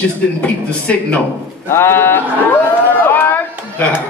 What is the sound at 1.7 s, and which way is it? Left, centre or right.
Speech, left.